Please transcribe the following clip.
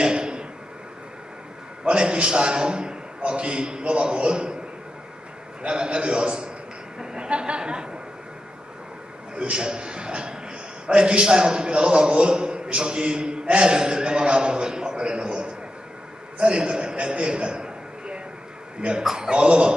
Van egy kislányom, aki lovagol, nem ő az. Ő sem. Van egy kislányom, aki például lovagol, és aki eldöntötte magában, hogy akar egy lovat. Szerintetek tett érte? Igen. Igen. Van lova?